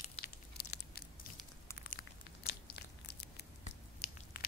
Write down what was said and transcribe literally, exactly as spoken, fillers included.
(no speech)